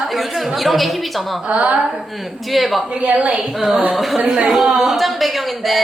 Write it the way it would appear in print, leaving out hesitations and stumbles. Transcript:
요즘 이런 게 힙이잖아. 아, 응, 뒤에 막 여기 LA. 어, 농장 배경인데.